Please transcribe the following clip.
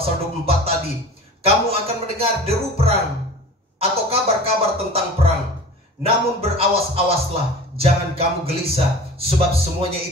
Pasal 24 tadi, kamu akan mendengar deru perang atau kabar-kabar tentang perang. Namun berawas-awaslah, jangan kamu gelisah, sebab semuanya.